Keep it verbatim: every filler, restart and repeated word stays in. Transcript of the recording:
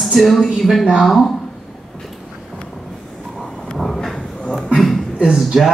Still, even now? Uh, is jazz.